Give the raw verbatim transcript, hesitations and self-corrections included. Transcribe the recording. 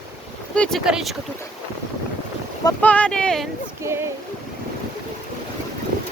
Дивіться, яка річка тут. Папаринський.